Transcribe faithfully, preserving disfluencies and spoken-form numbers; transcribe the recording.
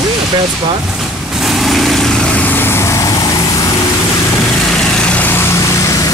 A bad spot.